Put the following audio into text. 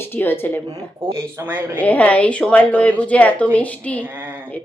মিষ্টি হয়েছে লেবুটা। এই সময়। হ্যাঁ, এই সময় লেবু যে এত মিষ্টি। হ্যাঁ।